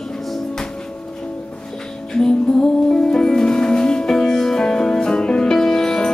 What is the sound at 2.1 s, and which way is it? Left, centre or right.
Music, centre.